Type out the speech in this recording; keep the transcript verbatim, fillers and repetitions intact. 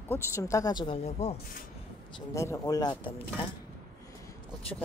고추 좀 따가지고 가려고 지금 내려 올라왔답니다. 고추가.